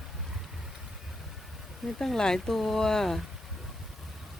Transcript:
มีตั้งหลายตัว